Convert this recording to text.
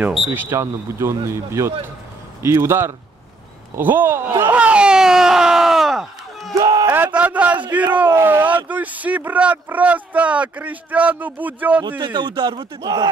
Криштиану Буденный бьет. И удар. Гол! Да! Это наш герой! От души, брат, просто! Криштиану Буденный! Вот это удар, вот это удар!